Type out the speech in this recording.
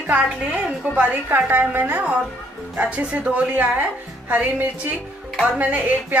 काट लिए, इनको बारीक काटा है मैंने और अच्छे से धो लिया है। हरी मिर्ची और मैंने एक प्याज।